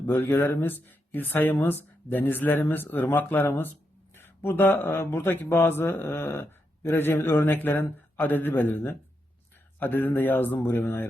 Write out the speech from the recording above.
Bölgelerimiz, il sayımız, denizlerimiz, ırmaklarımız. Buradaki bazı vereceğimiz örneklerin adedi belirli. Adedini de yazdım buraya ben ayrı.